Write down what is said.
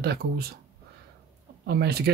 Decals. I managed to get